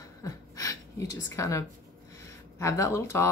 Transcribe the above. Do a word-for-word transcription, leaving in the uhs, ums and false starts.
You just kind of have that little talk.